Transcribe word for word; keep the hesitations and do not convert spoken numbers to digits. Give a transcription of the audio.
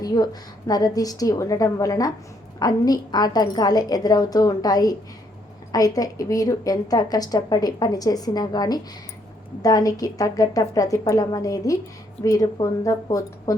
మరియు నరదిష్టి ఉండడం వలన అన్ని ఆటంకాలే ఎదురవుతూ ఉంటాయి. అయితే వీరు ఎంత కష్టపడి పనిచేసినా కానీ దానికి తగ్గట్ట ప్రతిఫలం అనేది వీరు పొంద.